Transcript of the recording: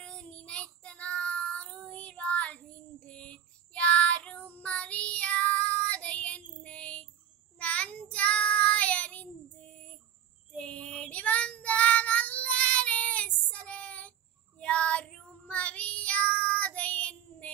நினைத்த நான் உயிர் வாழ்கின்றேன். யாரும் அறியாத என்னை நன்றாய் அறிந்து தேடி வந்த நல்ல நேசரே, யாரும் அறியாத என்னை.